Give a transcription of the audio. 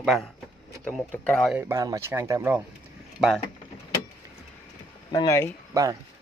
បាទទៅមុខទៅក្រោយឲ្យបានមកឆ្ងាញ់តែម្ដងបាទហ្នឹងហើយបាទ។